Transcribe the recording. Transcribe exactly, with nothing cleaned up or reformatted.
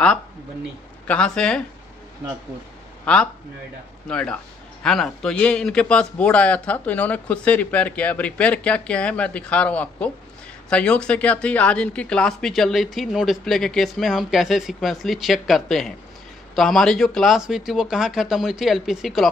आप बन्नी। कहाँ से हैं? नागपुर। आप? नोएडा। नोएडा, है ना। तो ये इनके पास बोर्ड आया था तो इन्होंने खुद से रिपेयर किया। अब रिपेयर क्या किया है मैं दिखा रहा हूँ आपको। संयोग से क्या थी, आज इनकी क्लास भी चल रही थी नो डिस्प्ले के केस में हम कैसे सीक्वेंसली चेक करते हैं। तो हमारी जो क्लास हुई थी वो कहाँ ख़त्म हुई थी, L P C clock.